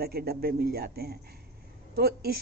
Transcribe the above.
के डब्बे मिल जाते हैं। तो इस।